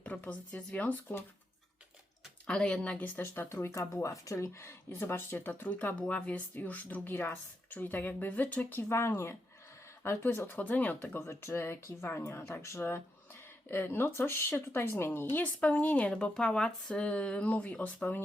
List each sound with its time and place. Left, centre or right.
0.0 s speech: centre
2.5 s speech: centre
3.2 s a woman's voice: left
3.5 s speech: left
8.9 s a woman's voice: left
11.3 s a woman's voice: left
15.6 s speech: left